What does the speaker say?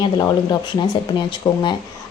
அதில் ஆளுங்கிற ஆப்ஷனை செட் பண்ணி வச்சுக்கோங்க.